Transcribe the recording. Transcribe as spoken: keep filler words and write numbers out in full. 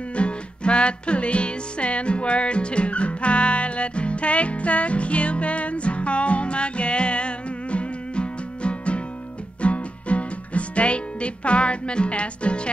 But please send word to the pilot, take the Cubans home again. The State Department asked a